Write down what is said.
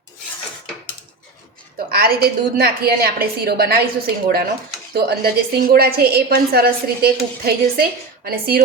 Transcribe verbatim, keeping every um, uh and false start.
તો આ રીતે દૂધ નાખી અને આપણે શીરો બનાવીશું સિંગોડાનો, તો અંદર જે સિંગોડા છે એ પણ સરસ રીતે કૂક થઈ જશે અને શીરો.